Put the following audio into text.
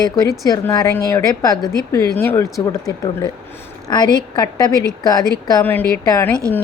ഒരു ചെറുനാരങ്ങയുടെ പകുതി പിഴിഞ്ഞ് ഒഴിച്ചു കൊടുത്തിട്ടുണ്ട്. അരി കട്ട പിടിക്കാതിരിക്കാൻ വേണ്ടിയിട്ടാണ്.